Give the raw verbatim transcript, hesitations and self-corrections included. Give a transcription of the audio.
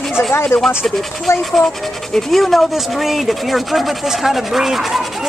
He's a guy that wants to be playful. If you know this breed, if you're good with this kind of breed,